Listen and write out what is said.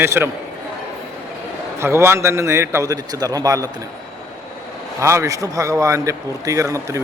ഭഗവാൻ തന്നെ നേരിട്ട് അവതരിച്ച് ധർമ്മപാലനത്തിന്, ആ വിഷ്ണു ഭഗവാന്റെ പൂർത്തീകരണത്തിന്.